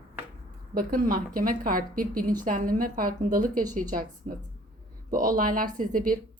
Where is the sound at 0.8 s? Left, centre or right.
Right.